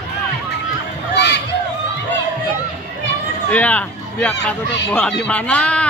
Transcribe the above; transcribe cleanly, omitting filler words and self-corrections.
Iya, lihat Pak Tutut bola di mana?